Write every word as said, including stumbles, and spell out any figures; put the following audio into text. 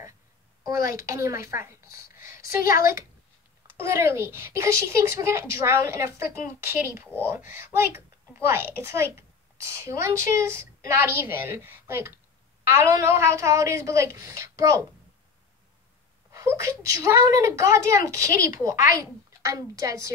Or, like, any of my friends. So, yeah, like, literally, because she thinks we're gonna drown in a freaking kiddie pool. Like, what? It's like two inches? Not even. Like, I don't know how tall it is, but, like, bro, who could drown in a goddamn kiddie pool? I, I'm dead serious.